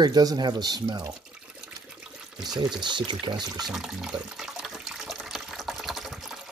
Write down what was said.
It doesn't have a smell. They say it's a citric acid or something, but.